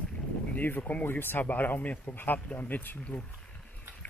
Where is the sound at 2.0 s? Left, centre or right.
Left.